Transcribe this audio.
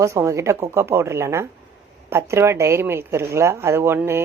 Suppose உங்ககிட்ட cocoa powder இல்லைன்னா 10 ரூபா டைரி மில்க் இருக்குல்ல, அது ஒன்று.